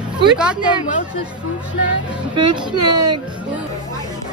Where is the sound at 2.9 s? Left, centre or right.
Right.